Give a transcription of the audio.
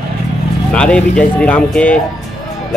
नारे भी जय श्री राम के।